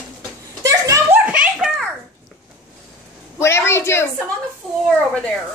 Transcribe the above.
There's no more paper! Whatever you do. There's some on the floor over there.